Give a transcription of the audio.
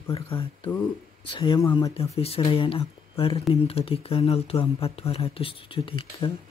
Wabarakatuh. Saya Muhammad Hafiz Rayyan Akbar, NIM 23024 273.